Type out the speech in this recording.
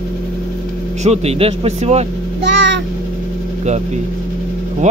Що ти, йдеш посівати? Да. Капець.